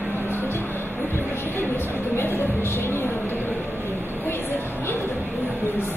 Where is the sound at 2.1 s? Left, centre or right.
Left.